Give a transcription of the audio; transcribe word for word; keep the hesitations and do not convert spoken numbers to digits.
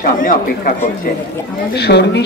সামনে অপেক্ষা করছেন। শর্মি।